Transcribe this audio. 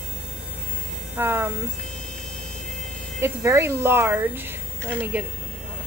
It's very large. Let me get it.